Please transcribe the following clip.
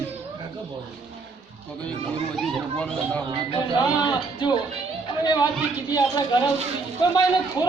તો કે એક ગોરું હજી ભોગવાનું ના હોય. ના, જો હવે એ વાત કીધી, આપણે ઘરે ઉતરી ગઈ. પણ ભાઈ એને.